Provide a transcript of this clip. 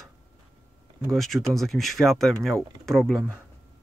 Gościu tam z jakimś Fiatem miał problem.